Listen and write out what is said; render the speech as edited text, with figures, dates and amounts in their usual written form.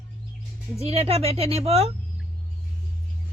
জিরেটা বেটে নেব।